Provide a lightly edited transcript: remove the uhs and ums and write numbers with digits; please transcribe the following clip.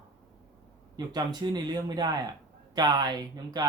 หยกจำชื่อในเรื่องไม่ได้อ่ะกายน้องกาย